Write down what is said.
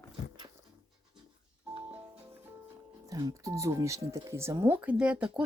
Так, тут зовнішній такий замок іде. Також.